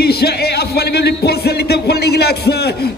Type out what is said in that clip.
Et à fois, même les pose, les pour les relax.